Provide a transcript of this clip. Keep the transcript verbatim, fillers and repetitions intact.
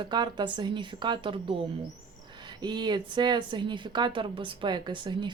Карта сигніфікатор дому. І це сигніфікатор безпеки, сигніфікатор.